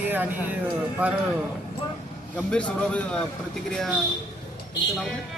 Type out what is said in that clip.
आणि फार गंभीर स्वरूप प्रतिक्रिया. तुमचं नाव काय?